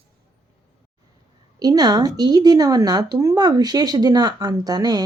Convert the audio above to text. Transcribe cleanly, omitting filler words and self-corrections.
ಇನ್ನು ಈ ದಿನವನ್ನು ತುಂಬ ವಿಶೇಷ ದಿನ ಅಂತಾನೆ.